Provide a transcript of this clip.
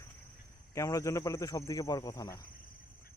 ক্যামেরার জন্য পারলে তো সব দিকে পাওয়ার কথা না।